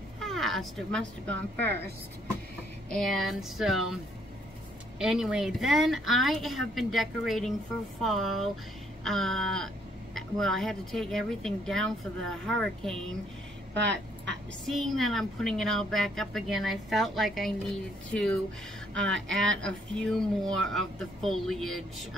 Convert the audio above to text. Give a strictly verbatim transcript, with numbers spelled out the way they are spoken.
Fast. It must have gone first. And so anyway, then I have been decorating for fall. Uh, well, I had to take everything down for the hurricane, but seeing that I'm putting it all back up again, I felt like I needed to uh, add a few more of the foliage.